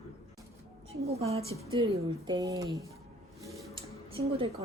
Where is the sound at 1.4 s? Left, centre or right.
Centre.